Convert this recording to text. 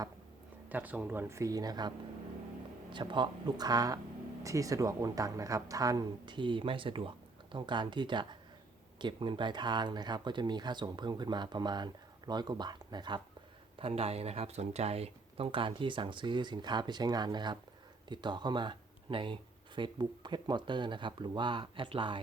จัดส่งด่วนฟรีนะครับ เฉพาะลูกค้าที่สะดวกโอนตังนะครับ ท่านที่ไม่สะดวกต้องการที่จะ เก็บเงินปลายทางนะครับ ก็จะมีค่าส่งเพิ่มขึ้นมาประมาณ100กว่าบาทนะครับ ท่านใดนะครับสนใจต้องการที่สั่งซื้อสินค้าไปใช้งานนะครับ ติดต่อเข้ามาใน Facebook เพชรมอเตอร์นะครับ หรือว่าแอดไลน์